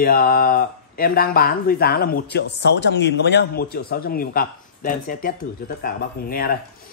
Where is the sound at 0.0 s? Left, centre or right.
Left.